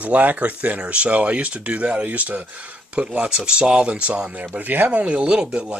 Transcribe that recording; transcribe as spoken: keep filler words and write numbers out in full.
Lacquer thinner. So I used to do that. I used to put lots of solvents on there. But if you have only a little bit like